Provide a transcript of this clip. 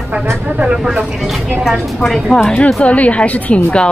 哇，入座率还是挺高。